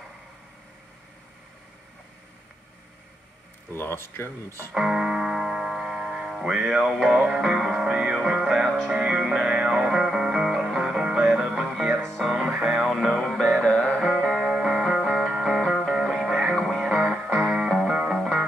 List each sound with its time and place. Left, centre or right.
3.7 s speech: left
4.7 s music: centre
7.2 s music: centre
7.9 s music: centre
11.9 s music: right
12.8 s music: centre